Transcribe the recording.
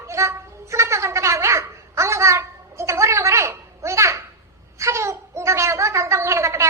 그리고 스마트폰도 배우고요. 없는 걸 진짜 모르는 거를 우리가 사진도 배우고 전송하는 것도 배우고.